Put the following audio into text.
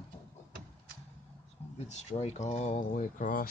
Good strike all the way across.